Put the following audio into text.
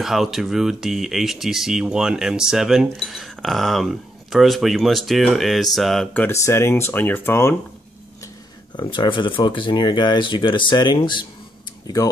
How to root the HTC One M7. First, what you must do is go to settings on your phone. I'm sorry for the focus in here, guys. You go to settings, you go